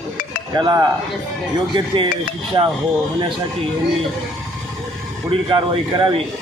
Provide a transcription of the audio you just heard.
त्याला योग्य ते शिक्षा होण्यासाठी यांनी पुढील कारवाई करावी.